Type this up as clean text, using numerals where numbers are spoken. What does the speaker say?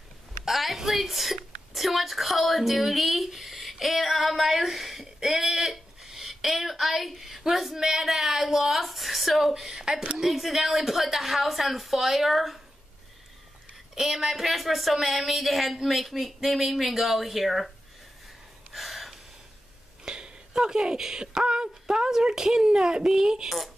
I played too much Call of Duty, and I was mad that I lost, so I accidentally put the house on fire. And my parents were so mad at me, they had to make me. They made me go here. Okay, Bowser kidnapped me.